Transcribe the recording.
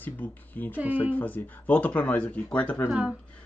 Facebook que a gente consegue fazer. Volta pra nós aqui, corta pra mim.